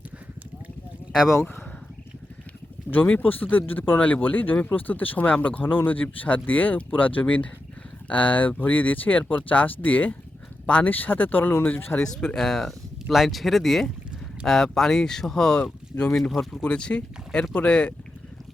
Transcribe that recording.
এবং জমি প্রস্তুতের যদি প্রণালী বলি, জমি প্রস্তুতের সময় আমরা ঘন অণুজীব সার দিয়ে পুরা জমিন ভরিয়ে দিয়েছি। এরপর চাষ দিয়ে পানির সাথে তরল অণুজীব সার স্প্রে লাইন ছেড়ে দিয়ে পানি সহ জমিন ভরপুর করেছি। এরপরে।